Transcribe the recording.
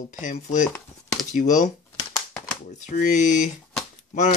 Pamphlet, if you will. 4-3. Monarch.